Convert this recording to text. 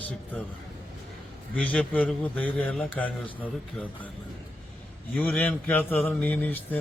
ಸಿಗ್ತದ. ಬಿಜೆಪಿಯವರಿಗೂ ಧೈರ್ಯ ಇಲ್ಲ, ಕಾಂಗ್ರೆಸ್ನವರು ಕೇಳ್ತಾ ಇಲ್ಲ. ಇವ್ರೇನ್ ಕೇಳ್ತಾ ಇದ್ರೆ ನೀನು ಇಷ್ಟು.